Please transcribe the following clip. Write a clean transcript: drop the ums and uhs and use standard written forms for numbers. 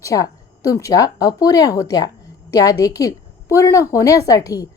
इच्छा तुमच्या अपुऱ्या होत्या त्या देखील पूर्ण होण्यासाठी.